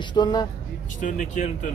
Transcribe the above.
3 tonna? 2 tonna, 2,5 tonna.